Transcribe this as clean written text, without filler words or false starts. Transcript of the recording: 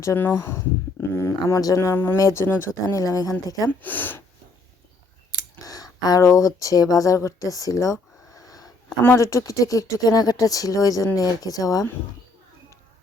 জন্য, আমার জন্য, আমার মেয়ের জন্য জুতা নিলাম এখান থেকে। আরও হচ্ছে বাজার করতেছিল, আমার টুকিটাকি একটু কেনাকাটা ছিল, ওই জন্যে আর কি যাওয়া।